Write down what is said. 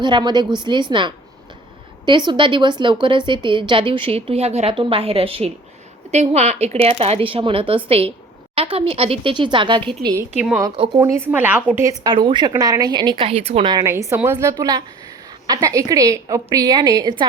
घरामध्ये घुसलीस ना, ते सुद्धा दिवस लवकरच येतील ज्या दिवशी तू ह्या घरातून बाहेर असशील. तेव्हा इकडे आता दिशा म्हणत असते, का मी आदित्यची जागा घेतली की मग कोणीच मला कुठेच अडवू शकणार नाही आणि काहीच होणार नाही, समजलं तुला? आता इकडे प्रियाने.